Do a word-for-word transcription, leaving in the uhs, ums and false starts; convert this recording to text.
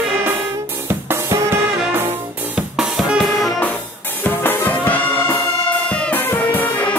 (no speech)